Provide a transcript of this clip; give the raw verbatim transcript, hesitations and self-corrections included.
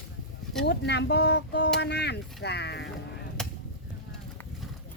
ขุดน้ำบ่อก่อน้ำสร้าง